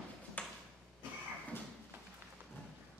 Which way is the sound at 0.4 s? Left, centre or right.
Left.